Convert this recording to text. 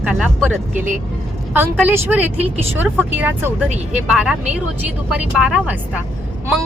परत केले. अंकलेश्वर येथील किशोर फकीरा चौधरी हे 12 मे रोजी दुपारी 12 वाजता.